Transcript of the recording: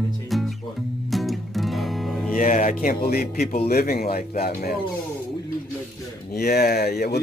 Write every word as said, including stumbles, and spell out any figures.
They change the spot. Yeah, I can't believe people living like that, man. Oh, we live like that. Yeah, yeah. Well,